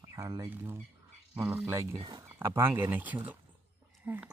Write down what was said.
આ લાગ્યું, મલક લાગ્યું, આ ભાંગે નાખ્યું તો.